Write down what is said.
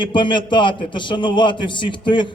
Пам'ятати та шанувати всіх тих,